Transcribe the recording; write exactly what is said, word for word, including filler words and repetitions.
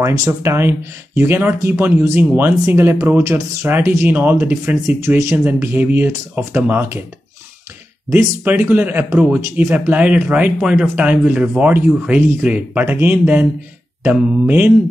Points of time. You cannot keep on using one single approach or strategy in all the different situations and behaviors of the market. This particular approach, if applied at right point of time, will reward you really great. But again, then the main